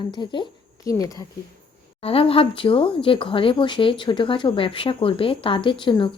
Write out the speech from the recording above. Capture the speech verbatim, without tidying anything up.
থেকে কিনে থাকি। তারা ভাবছো যে ঘরে বসে ছোটোখাটো ব্যবসা করবে, তাদের জন্য।